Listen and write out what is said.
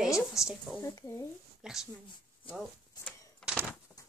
Deze alvast even om. Oké. Leg ze maar neer. Wow.